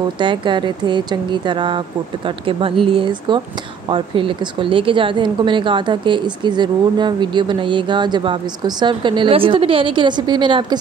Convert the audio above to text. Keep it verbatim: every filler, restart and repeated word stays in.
तय कर रहे थे, चंगी तरह कुट कट के बन लिए इसको और फिर लेके इसको लेके जा रहे थे। इनको मैंने कहा था कि इसकी ज़रूर ना वीडियो बनाइएगा जब आप इसको सर्व करने लगे। वैसे तो बिरयानी की रेसिपी मैंने आपके।